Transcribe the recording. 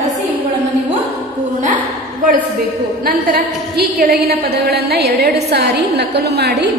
ಇವುಗಳನ್ನು ನೀವು ಪೂರ್ಣಗೊಳಿಸಬೇಕು. ನಂತರ ಈ ಕೆಳಗಿನ ಪದಗಳನ್ನು ಎರಡೆರಡು ಸಾರಿ ನಕಲು ಮಾಡಿ.